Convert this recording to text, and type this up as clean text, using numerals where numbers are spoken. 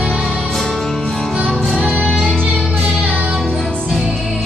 A virgin will conceive.